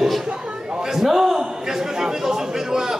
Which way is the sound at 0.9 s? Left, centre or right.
Centre.